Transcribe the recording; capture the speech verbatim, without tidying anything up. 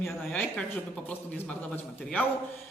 Ja na jajkach, żeby po prostu nie zmarnować materiału.